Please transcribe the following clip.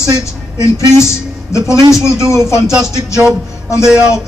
Sit in peace. The police will do a fantastic job, and they are.